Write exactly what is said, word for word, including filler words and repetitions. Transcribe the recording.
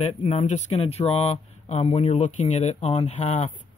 And I'm just gonna draw, um, when you're looking at it on half.